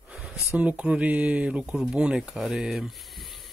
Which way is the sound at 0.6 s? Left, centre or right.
Centre.